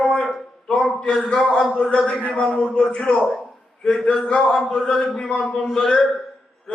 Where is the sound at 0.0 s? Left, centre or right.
Left.